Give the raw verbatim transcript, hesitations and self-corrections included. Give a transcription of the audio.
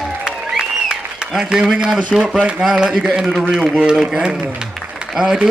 Thank you. We can have a short break now, let you get into the real world again. Uh, I do.